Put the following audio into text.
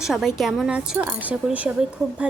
সবাই কেমন আছো? আশা করি সবাই খুব ভালো।